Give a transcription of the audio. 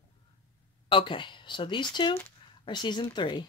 Okay, so these two are season 3.